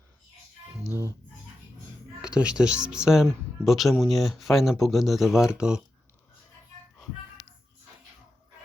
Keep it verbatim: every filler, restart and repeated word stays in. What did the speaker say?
No. Ktoś też z psem, bo czemu nie? Fajna pogoda, to warto.